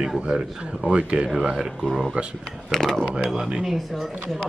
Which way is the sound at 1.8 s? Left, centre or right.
Centre.